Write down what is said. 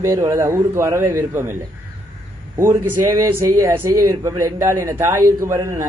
பேர் ஊருக்கு வரவே விருப்பம் இல்லை, ஊருக்கு சேவையை செய்ய விருப்பம் இல்லை. என்றாலும் என்ன தாய் இருக்கும் வரையிலும் நான்.